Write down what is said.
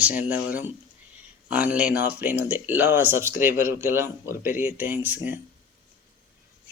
எல்லாம் வரும். Online offline வந்து எல்லா சப்ஸ்கிரைபருக்கெல்லாம் ஒரு பெரிய தேங்க்ஸுங்க.